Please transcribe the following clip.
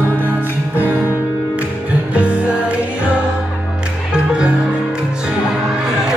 쏟아지는 별빛 사이로 내 맘의 꽃을.